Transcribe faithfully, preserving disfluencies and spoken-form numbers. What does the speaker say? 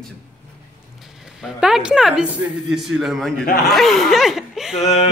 Berkin abi Kendisine hediyesiyle hemen geliyor.